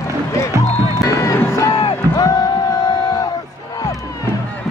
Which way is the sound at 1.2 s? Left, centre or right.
Left.